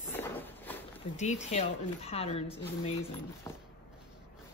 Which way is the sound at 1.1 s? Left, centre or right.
Left.